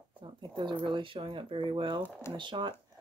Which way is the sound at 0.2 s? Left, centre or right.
Right.